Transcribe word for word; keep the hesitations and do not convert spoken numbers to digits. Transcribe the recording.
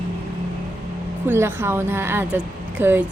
คุณและเขานะคะอาจจะเคย